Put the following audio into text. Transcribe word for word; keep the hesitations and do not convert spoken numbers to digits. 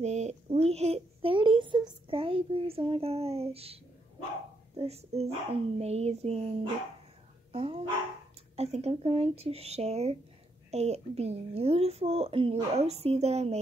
It. We hit thirty subscribers. Oh my gosh. This is amazing. Um, I think I'm going to share a beautiful new O C that I made.